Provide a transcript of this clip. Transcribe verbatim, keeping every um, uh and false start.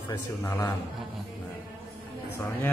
Profesionalan. Nah, misalnya.